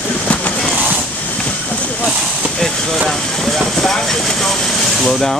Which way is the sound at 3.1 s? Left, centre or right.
Centre.